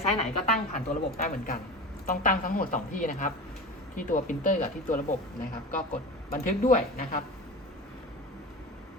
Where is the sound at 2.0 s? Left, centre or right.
Left.